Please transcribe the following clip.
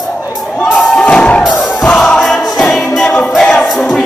Ball and chain never fails to.